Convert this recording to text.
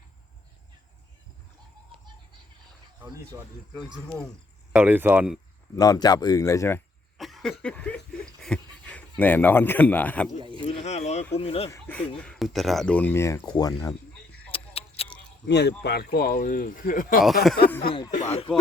เขารีสอร์ทอีกครึ่งชั่วโมง เรารีซอนนอนจับอึ่งเลยใช่ไหม แน่นอนขนาด คืนละ500คุ้มอยู่นะคิดถึง อุตระโดนเมียควรครับ เมียจะปาดคอเอาเลย เอา เมียปาดคอ